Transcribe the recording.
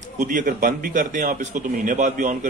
खुद ही अगर बंद भी करते हैं आप इसको तो महीने बाद भी ऑन।